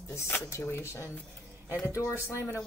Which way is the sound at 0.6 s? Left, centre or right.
Left.